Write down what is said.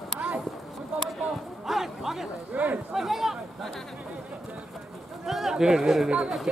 出れる出れる出れる。